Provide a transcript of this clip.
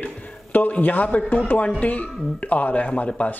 तो यहाँ पे 220 आ रहा है हमारे पास।